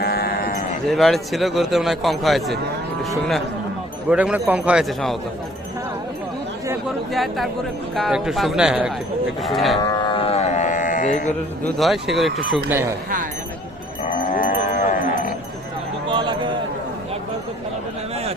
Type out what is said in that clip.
যে বাড়ি ছিল গরুতে মনে হয় কম খাওয়াইছে, একটু শুকনা গরুটা মনে হয় কম খাওয়াইছে সম্ভবত। দুধ যে গরু দেয় তার গরু একটু একটু শুকনাই হয়, একটু একটু শুকনাই হয়। যে গরুর দুধ হয় সে গরু একটু শুকনাই হয়। হ্যাঁ।